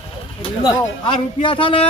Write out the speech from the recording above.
લો, આ રૂપિયા છે ને.